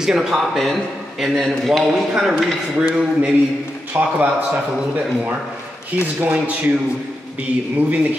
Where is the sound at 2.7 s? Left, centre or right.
Centre.